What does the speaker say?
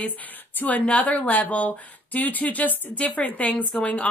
To another level due to just different things going on.